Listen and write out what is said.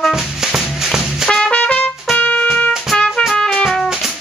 (no speech)